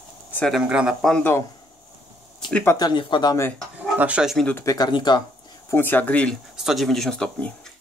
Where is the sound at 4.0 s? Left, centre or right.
Centre.